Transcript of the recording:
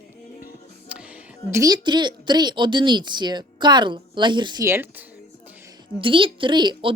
2-3 одиниці Карл Лагерфельд, 2-3.